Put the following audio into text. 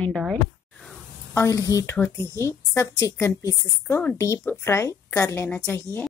Oil. Oil heat होते ही सब chicken pieces को डीप फ्राई कर लेना चाहिए।